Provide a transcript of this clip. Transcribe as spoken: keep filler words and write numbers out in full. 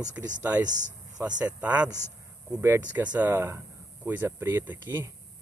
Uns cristais facetados, cobertos com essa coisa preta aqui.